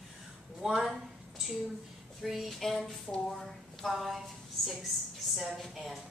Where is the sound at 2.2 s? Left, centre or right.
Centre.